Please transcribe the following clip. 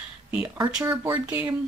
The Archer board game.